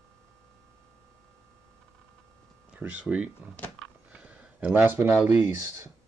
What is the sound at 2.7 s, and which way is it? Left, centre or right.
Speech, centre.